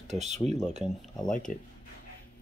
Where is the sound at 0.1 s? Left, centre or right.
Right.